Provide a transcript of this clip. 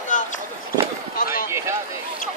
아, 이해해야 돼.